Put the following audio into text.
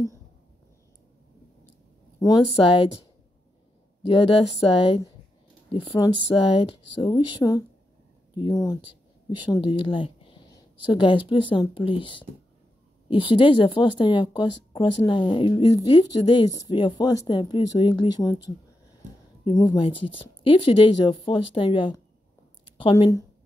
One side, the other side, the front side. So which one do you want? Which one do you like? So guys, please and please, if today is the first time you are crossing, if today is your first time, please, so English want to remove my teeth. If today is your first time you are coming.